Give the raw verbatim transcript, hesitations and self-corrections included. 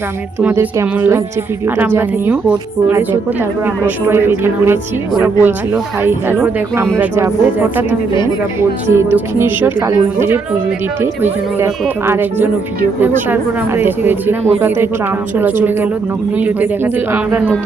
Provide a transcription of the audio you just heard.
তোমাদের কেমন লাগছে ভিডিওটা জানিও। আর দেখো, তারপর আমরা সবাই বেরিয়ে পড়েছি। ওরা বলছিল হাই হ্যালো, আমরা যাব। হঠাৎ প্ল্যান ওরা বলছে দক্ষিণেশ্বর কালী মন্দিরে পুজো দিতে। ওই জন্য দেখো, আর একজনও ভিডিও করছে। তারপর আমরা এসে গেছিলাম। কলকাতায় ট্রাম চলাচল গেল ঘন ঘনই হয়, কিন্তু আমরা।